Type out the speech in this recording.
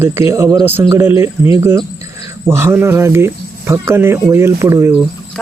ಅವರ ಸಂಗಡಲೇ ಮೇಘವಾಹನರಾಗಿ ಫಕ್ಕನೆ ಒಯ್ಯಲ್ಪಡುವೆವು.